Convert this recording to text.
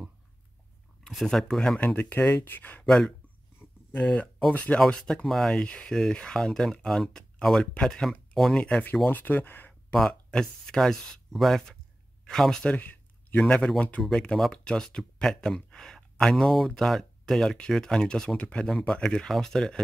Since I put him in the cage, well, obviously I will stick my hand in and I will pet him only if he wants to. But as guys, with hamster, you never want to wake them up just to pet them. I know that they are cute and you just want to pet them, but if your hamster